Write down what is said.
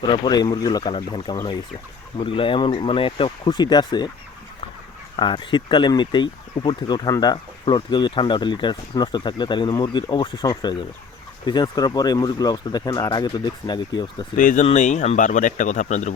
করার পরে এই মুরগিগুলো কালার দেখেন কেমন হয়ে গেছে। মুরগিগুলো এমন মানে একটা খুশিতে আছে। আর শীতকাল এমনিতেই উপর থেকেও ঠান্ডা, ফ্লোর থেকেও যদি ঠান্ডা ওঠে, লিটার নষ্ট থাকলে তাহলে কিন্তু মুরগির অবশ্যই সমস্যা হয়ে যাবে। তো চেঞ্জ করার পরে এই মুরগিগুলোর অবস্থা দেখেন, আর আগে তো দেখছেন আগে কী অবস্থা ছিল। তো এই জন্যই আমি বারবার একটা কথা আপনাদের